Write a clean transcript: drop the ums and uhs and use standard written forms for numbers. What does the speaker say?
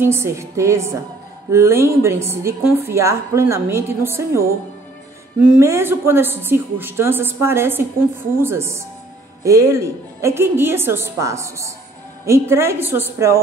Incerteza, lembrem-se de confiar plenamente no Senhor, mesmo quando as circunstâncias parecem confusas. Ele é quem guia seus passos. Entregue suas